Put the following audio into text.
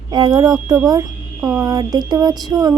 11 October. আর দেখতে পাচ্ছ আমি।